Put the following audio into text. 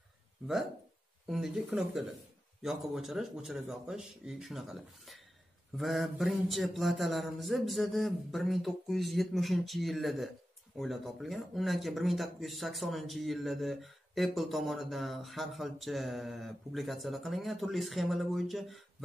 Va undagi knopkalar: yoqib o'chirish, o'chirib yoqish, shunaqalar. Va birinchi platalarimiz bizada 1970-yillarda o'ylab topilgan. Undan keyin 1980-yillarda Apple tomonidan har xilcha publikatsiyalar qilingan turli sxemalar bo'yicha.